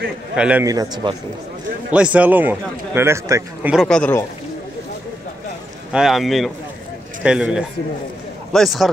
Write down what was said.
على ميلاد تبارك الله. الله يسهل الأمور، لا يخطيك. مبروك هذا الروا. هاي عمينو كاين المليح، الله يسخر.